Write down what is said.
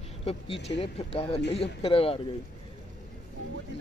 फिर पीछे गए, फिर काबर लगी, फिर हार गए।